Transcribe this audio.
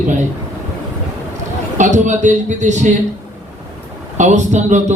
পাই, অথবা দেশ বিদেশে অবস্থানরত।